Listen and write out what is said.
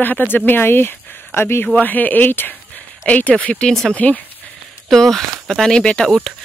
रहा था जब मैं आई, अभी हुआ है 8:15 समथिंग। तो पता नहीं बेटा उठ।